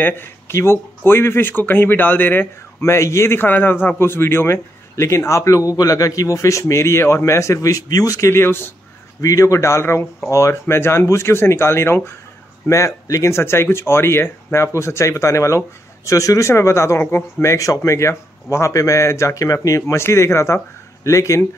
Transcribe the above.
हैं कि वो कोई भी फ़िश को कहीं भी डाल दे रहे हैं। मैं ये दिखाना चाहता था आपको उस वीडियो में, लेकिन आप लोगों को लगा कि वो फ़िश मेरी है और मैं सिर्फ व्यूज़ के लिए उस वीडियो को डाल रहा हूँ और मैं जानबूझ के उसे निकाल नहीं रहा हूँ मैं, लेकिन सच्चाई कुछ और ही है। मैं आपको सच्चाई बताने वाला हूँ। सो शुरू से मैं बताता हूँ आपको। मैं एक शॉप में गया, वहाँ पे मैं जाके मैं अपनी मछली देख रहा था, लेकिन।